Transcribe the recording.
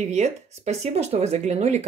Привет! Спасибо, что вы заглянули.